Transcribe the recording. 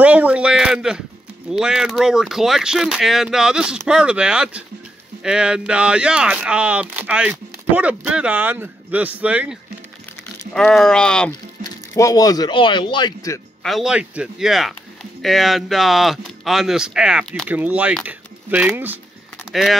Roverlund Land Rover collection, and this is part of that. And I put a bid on this thing, or what was it? Oh, I liked it. I liked it, yeah. And on this app, you can like things.